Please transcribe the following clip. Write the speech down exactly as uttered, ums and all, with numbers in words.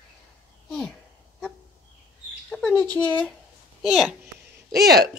Here, up, up on the chair. Here, Leo.